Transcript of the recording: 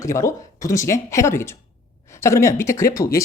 그게 바로 부등식의 해가 되겠죠. 자, 그러면 밑에 그래프 예시.